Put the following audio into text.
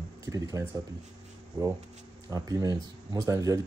Keeping the clients happy. Well, and payments. Most times, usually.